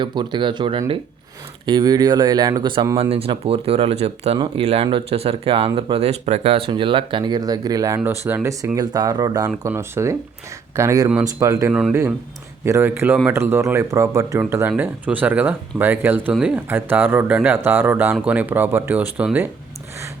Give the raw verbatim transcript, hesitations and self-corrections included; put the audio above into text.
పూర్తిగా చూడండి. ఈ వీడియోలో ఈ ల్యాండ్కు సంబంధించిన పూర్తి వివరాలు చెప్తాను. ఈ ల్యాండ్ వచ్చేసరికి ఆంధ్రప్రదేశ్ ప్రకాశం జిల్లా కనిగిరి దగ్గర ఈ ల్యాండ్ వస్తుందండి. Single tar road ఆనుకొని వస్తుంది. కనిగిరి మున్సిపాలిటీ నుండి ఇరవై కిలోమీటర్ల దూరంలో ఈ ప్రాపర్టీ ఉంటుందండి. చూసారు కదా, బైక్ వెళ్తుంది, అది తార్ రోడ్ అండి. ఆ తార్ రోడ్ ఆనుకొని ప్రాపర్టీ వస్తుంది.